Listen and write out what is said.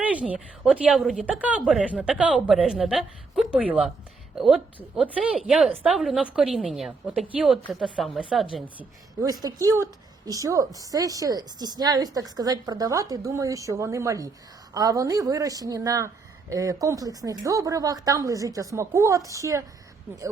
Обережні. От я вроді така обережна, да? Купила. От оце я ставлю на вкорінення. Отакі от те саме саджанці. І ось такі от, і що все ще стісняюсь, так сказати, продавати, думаю, що вони малі. А вони вирощені на комплексних добривах, там лежить осмокот ще.